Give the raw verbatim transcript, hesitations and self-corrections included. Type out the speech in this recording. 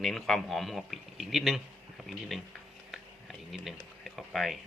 เน้นความหอมของกะปิอีกนิดนึงนะครับอีกนิดนึง อีกนิดนึงใส่เข้าไป